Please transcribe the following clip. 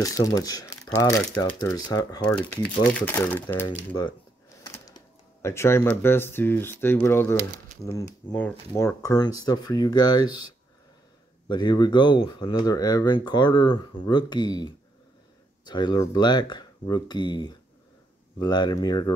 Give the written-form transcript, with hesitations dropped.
There's so much product out there, it's hard to keep up with everything, but I try my best to stay with all the more current stuff for you guys. But here we go, another Evan Carter rookie, Tyler Black rookie, Vladimir.